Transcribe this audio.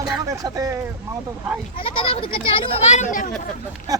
আমাদের সাথে মামাতো ভাই।